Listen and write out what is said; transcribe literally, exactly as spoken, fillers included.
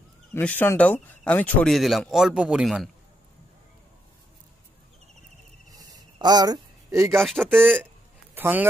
মিশ্রণটাও আমি ছড়িয়ে দিলাম অল্প পরিমাণ। আর এই গাছটাতে ফাঙ্গা।